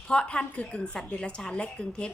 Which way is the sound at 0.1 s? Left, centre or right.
Left.